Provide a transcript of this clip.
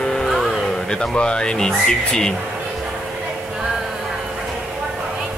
Dia tambah ini kimchi.